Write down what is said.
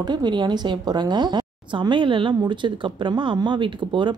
போட்டு பிரியாணி செய்ய போகிறேங்க. சமையலெல்லாம் முடிச்சதுக்கப்புறமா அம்மா வீட்டுக்கு போகிற.